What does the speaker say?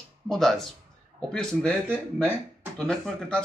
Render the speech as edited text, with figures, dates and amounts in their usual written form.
μοντάζ, ο οποίος συνδέεται με το Network Attached.